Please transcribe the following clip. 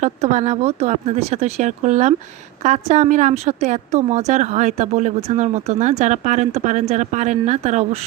সত্ত্ব বানাবো, তো আপনাদের সাথে শেয়ার করলাম। কাঁচা আমের আমসত্ত্ব এত মজার হয় তা বলে বোঝানোর মতো না। যারা পারেন তো পারেন, যারা পারেন না তারা অবশ্যই।